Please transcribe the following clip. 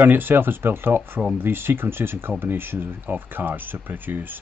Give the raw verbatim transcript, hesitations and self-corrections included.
Journey itself is built up from these sequences and combinations of cards to produce.